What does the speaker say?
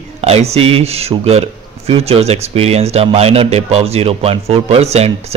ICE Sugar futures experienced a minor dip of 0.4%.